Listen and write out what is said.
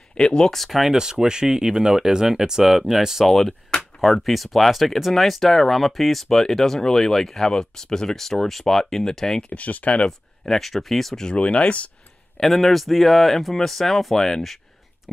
It looks kind of squishy, even though it isn't. It's a nice, solid, hard piece of plastic. It's a nice diorama piece, but it doesn't really like have a specific storage spot in the tank. It's just kind of an extra piece, which is really nice. And then there's the infamous Samoflange.